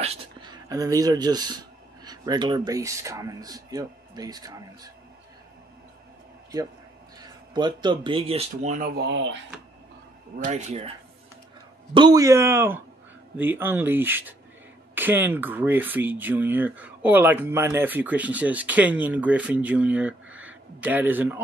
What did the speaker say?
And then these are just regular base commons. Yep, base commons. Yep. But the biggest one of all, right here. Booyah! The Unleashed Ken Griffey Jr. Or like my nephew Christian says, Kenyon Griffin Jr. That is an